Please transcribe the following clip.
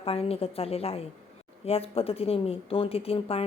पाणी निघत चाललेलं आहे. याच पद्धतीने मी 2 ते 3 पाणी.